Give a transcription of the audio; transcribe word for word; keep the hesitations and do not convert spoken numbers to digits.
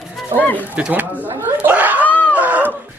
Oh. Three, two, one.